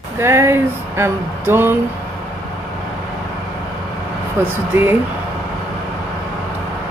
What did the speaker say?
Guys, I'm done for today.